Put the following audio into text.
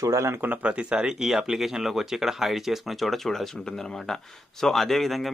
చూడాలనుకున్న ప్రతిసారి ఈ అప్లికేషన్లోకి వచ్చి ఇక్కడ హైడ్ చేసుకునే చోట చూడాల్సి ఉంటుంది అనమాట. సో అదేవిధంగా.